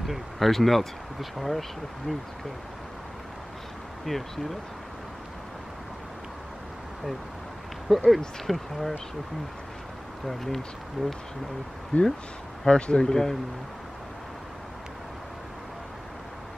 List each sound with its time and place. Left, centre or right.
0.0 s speech: centre
4.0 s speech: centre
7.9 s speech: centre
10.2 s speech: centre
11.0 s speech: centre
11.9 s speech: left; by 13.4 s centre